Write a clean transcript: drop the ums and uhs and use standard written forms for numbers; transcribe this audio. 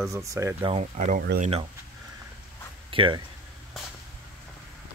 Let's say it don't. I don't really know. Okay.